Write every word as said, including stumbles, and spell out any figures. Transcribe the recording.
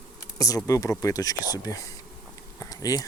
Зробив пропиточки собі. І.